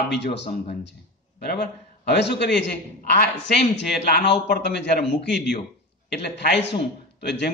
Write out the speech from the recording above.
બીજો સમઘન છે, બરાબર? હવે શું કરીએ છીએ? આ સેમ છે એટલે આના ઉપર તમે જ્યારે મૂકી દો એટલે થાય શું? તો જેમ